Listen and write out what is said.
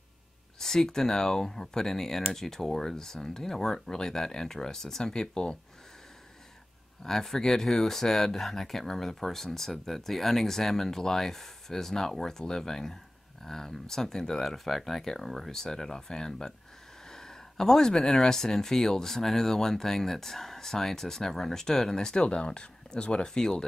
seek to know or put any energy towards, and weren't really that interested. Some people, I forget who said, and I can't remember the person, said that the unexamined life is not worth living. Something to that effect, and I can't remember who said it offhand, but I've always been interested in fields, and I knew the one thing that scientists never understood, and they still don't, is what a field